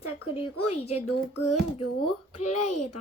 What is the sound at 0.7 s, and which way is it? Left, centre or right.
Speech, left.